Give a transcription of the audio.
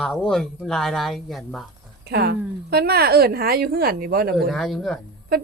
โอ้ย มันหลายๆ ย้านบาป ค่ะ เพิ่นมาเอิ้นหาอยู่เฮือนนี่บ่น่ะบุญ เอิ้นหาอยู่เฮือน เพิ่น